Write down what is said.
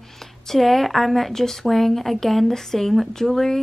Today I'm just wearing again the same jewelry.